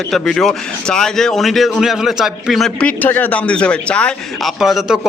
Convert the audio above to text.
একটা ভিডিও চায় যে উনি আসলে চাই মানে পিঠ ঠেকায় দাম দিছে ভাই, চায় আপনারা যত।